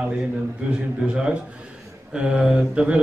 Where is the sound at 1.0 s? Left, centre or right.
Centre.